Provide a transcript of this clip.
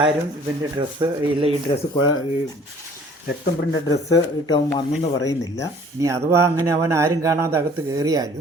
ആരും ഇവന്റെ ഡ്രസ്സ് ഇല്ല, ഈ ഡ്രസ്സ് രക്തം പുരണ്ട ഡ്രസ്സ് ഇട്ടവൻ വന്നെന്ന് പറയുന്നില്ല. ഇനി അഥവാ അങ്ങനെ അവൻ ആരും കാണാതെ അകത്ത് കയറിയാലും.